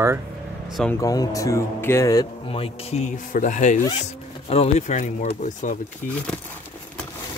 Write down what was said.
So I'm going to get my key for the house. I don't live here anymore, but I still have a key.